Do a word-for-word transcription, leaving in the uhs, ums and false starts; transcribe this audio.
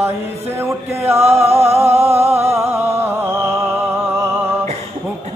से उठ के आ।